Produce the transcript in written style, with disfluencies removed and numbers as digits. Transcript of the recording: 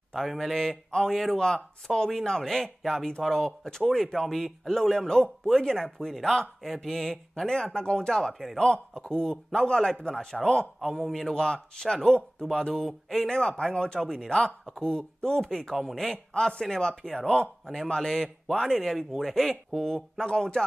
ဒါပေမဲ့လည်းအောင်ရဲတို့ကဆော်ပြီးနားမလဲရပြီးသွားတော့အချိုးတွေပြောင်းပြီးအလုတ်လဲမလို့ပွေးကျင်တိုင်းဖွေးနေတာ။အဲပြင်ငနဲ့ကနှစ်ကောင်ကြပါဖြစ်နေတော့အခုနောက်ကလိုက်ပြဿနာရှာတော့အောင်မမြင်တို့ကရှက်လို့သူပါသူအိမ်ထဲမှာဘိုင်းကောင်းကြောက်ပြီးနေတာ။အခုသူ့ဖေကောင်းမှုနဲ့အာစင်နေပါဖြစ်ရတော့ငနဲ့မှလည်းဝါနေနေပြီးငိုတယ်ဟေးဟိုနှစ်ကောင်ကြ။